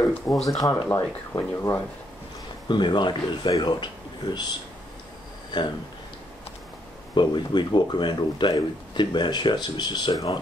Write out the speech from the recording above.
What was the climate like when you arrived? When we arrived, it was very hot. It was, well, we'd walk around all day. We didn't wear shirts, it was just so hot.